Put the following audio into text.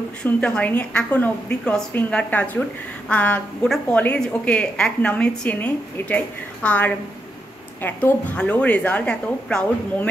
শুনতে হয়নি এখন অবধি, cross finger touchwood. গোটা কলেজ ওকে এক নামে চেনে, এটাই। আর এত ভালো রেজাল্ট, এত প্রাউড মোমেন্ট।